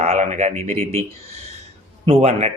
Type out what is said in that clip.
లాలనగా నిమిరింది. నువ్వన్నట్టే.